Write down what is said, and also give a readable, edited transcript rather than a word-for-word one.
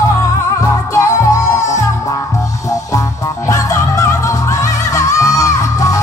Yeah.